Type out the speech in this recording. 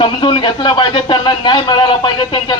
समजून घेतलं पाहिजे, त्यांना न्याय मिळाला पाहिजे, त्यांच्या.